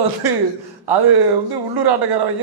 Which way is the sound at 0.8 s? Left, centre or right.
Right.